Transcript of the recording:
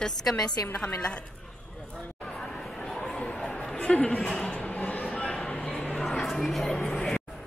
Tapos kami, same na kami lahat.